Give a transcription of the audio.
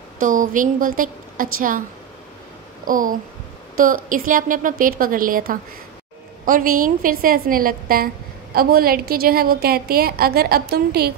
तो विंग बोलता है अच्छा ओ, तो इसलिए आपने अपना पेट पकड़ लिया था। और विंग फिर से हंसने लगता है। अब वो लड़की जो है वो कहती है अगर अब तुम ठीक